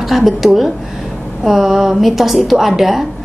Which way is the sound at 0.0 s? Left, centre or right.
Centre.